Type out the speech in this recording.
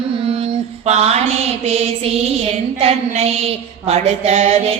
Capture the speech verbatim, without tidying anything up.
பானே பேசி என் தன்னை படுத்ததென்.